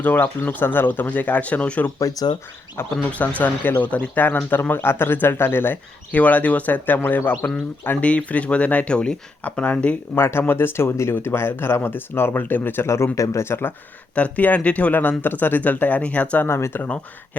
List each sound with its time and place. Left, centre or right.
0.0 s speech: left
2.0 s speech: left
2.9 s speech: centre
10.2 s speech: left
12.9 s speech: left
14.2 s speech: centre
16.5 s speech: left